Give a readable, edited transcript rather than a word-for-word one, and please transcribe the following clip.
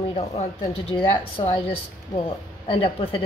We don't want them to do that, so I just will end up with it.